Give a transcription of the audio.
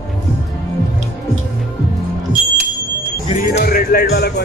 Green और red light वाला।